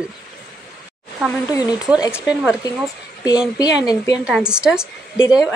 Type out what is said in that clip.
Coming to Unit 4, explain working of PNP and NPN transistors, derive